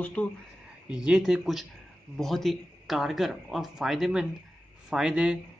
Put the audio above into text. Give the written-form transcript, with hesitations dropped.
दोस्तों, ये थे कुछ बहुत ही कारगर और फ़ायदेमंद फ़ायदे।